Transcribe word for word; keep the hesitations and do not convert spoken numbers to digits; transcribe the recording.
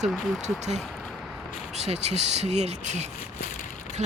To był tutaj przecież wielki.